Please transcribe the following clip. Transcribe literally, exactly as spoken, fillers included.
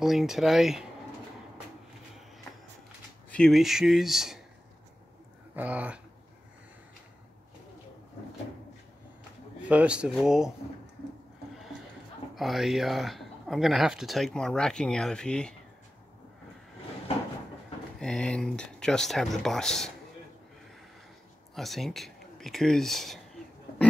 Today, few issues. Uh, first of all, I uh, I'm gonna have to take my racking out of here and just have the bus, I think, because